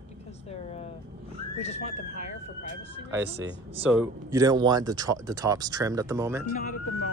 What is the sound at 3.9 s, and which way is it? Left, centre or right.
Speech, centre.